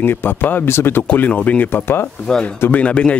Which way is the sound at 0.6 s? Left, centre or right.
Left.